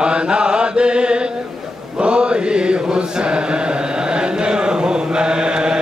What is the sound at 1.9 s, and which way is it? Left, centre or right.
Chant, right.